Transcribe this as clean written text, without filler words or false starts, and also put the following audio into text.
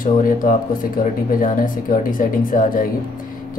Show हो रही है तो आपको सिक्योरिटी पे जाना है, सिक्योरिटी सेटिंग से आ जाएगी।